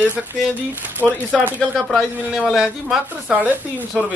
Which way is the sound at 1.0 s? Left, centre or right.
Centre.